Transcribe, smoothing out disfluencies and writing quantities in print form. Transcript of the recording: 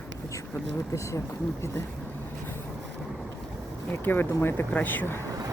Хочу подивитися, як воно піде. Яке ви думаєте краще?